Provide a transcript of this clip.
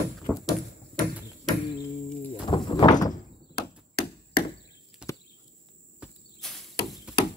Iki yang